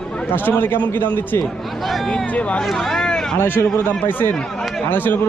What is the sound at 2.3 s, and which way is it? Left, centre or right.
Speech, left.